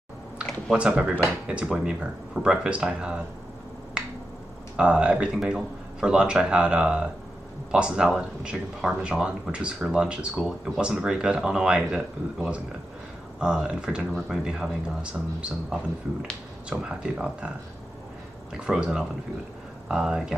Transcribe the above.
What's up, everybody? It's your boy Meme here. For breakfast, I had everything bagel. For lunch, I had pasta salad and chicken parmesan, which was for lunch at school. It wasn't very good. I don't know why I ate it. It wasn't good. And for dinner, we're going to be having some oven food. So I'm happy about that. Like frozen oven food. Yeah.